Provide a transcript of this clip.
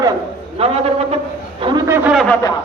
নামাজের মধ্যে শুরুতে সূরা ফাতিহা।